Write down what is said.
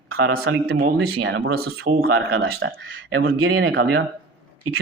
Karasal iklim olduğu için yani burası soğuk arkadaşlar. Burada geriye ne kalıyor?